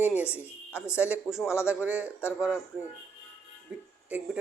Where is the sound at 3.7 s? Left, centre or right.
Centre.